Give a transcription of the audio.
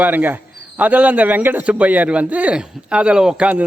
பாருங்க. அதில் அந்த வெங்கட சுப்பையர் வந்து அதில் உட்காந்து.